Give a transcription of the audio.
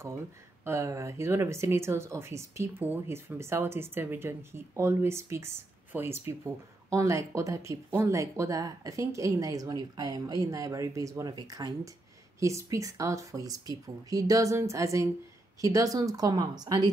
Call. He's one of the senators of his people. He's from the southeastern region. He always speaks for his people. Unlike other people, I think Enyinnaya is one of Enyinnaya Abaribe is one of a kind. He speaks out for his people. He doesn't, as in, he doesn't come out. And the